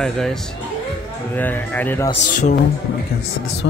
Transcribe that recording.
Hi guys, we are at Adidas showroom. You can see this one.